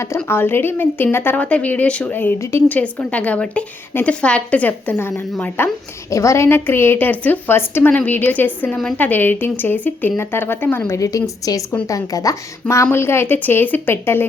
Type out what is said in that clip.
మాత్రం ఆల్రెడీ మేము తిన్న తర్వాత వీడియో ఎడిటింగ్ చేసుకుంటాం కాబట్టి నేనైతే ఫ్యాక్ట్ చెప్తున్నాను అనమాట. ఎవరైనా క్రియేటర్స్ ఫస్ట్ మనం వీడియో చేస్తున్నామంటే అది ఎడిటింగ్ చేసి తిన్న తర్వాతే మనం ఎడిటింగ్ చేసుకుంటాం కదా, మామూలుగా అయితే చేసి పెట్టలేము.